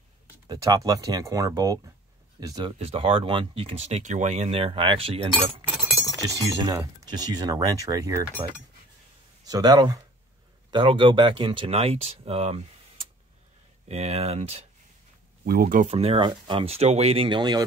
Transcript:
The top left-hand corner bolt is the hard one. You can snake your way in there. I actually ended up just using a wrench right here, but so that'll go back in tonight, and we will go from there. I'm still waiting. The only other